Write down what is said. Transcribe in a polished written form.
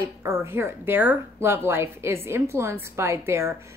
Their love life is influenced by their